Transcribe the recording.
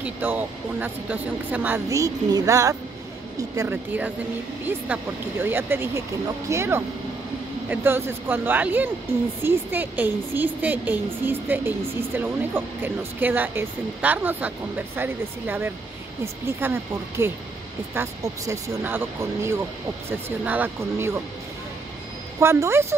Poquito una situación que se llama dignidad y te retiras de mi pista porque yo ya te dije que no quiero. Entonces, cuando alguien insiste e insiste e insiste e insiste, lo único que nos queda es sentarnos a conversar y decirle, a ver, explícame por qué estás obsesionado conmigo, obsesionada conmigo. Cuando eso